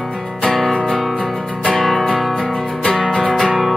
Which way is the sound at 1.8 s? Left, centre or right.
Centre.